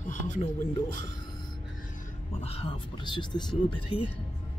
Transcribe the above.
I have no window. Well, I have, but it's just this little bit here.